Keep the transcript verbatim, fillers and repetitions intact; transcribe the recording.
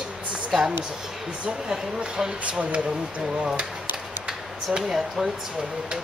Das ist gar nicht so. Die Sonne hat immer Holzwolle rum da. Die Sonne hat Holzwolle.